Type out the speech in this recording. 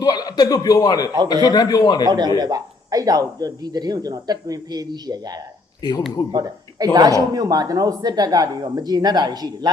အသက်လွတ်ပြောရတယ်အလွတ်တန်းပြောရတယ် ဟုတ်တယ်ဟုတ်တယ်ဗျ။အဲ့ဒါကိုဒီသတင်းကိုကျွန်တော်တက်တွင်ဖေးသီးရှိရရတာ။ အေးဟုတ်ပြီဟုတ်ပြီ။ ဟုတ်တယ်အဲ့လာရှိုးမြို့မှာကျွန်တော်တို့စစ်တပ်ကနေရောမကျေနပ်တာတွေရှိတယ်။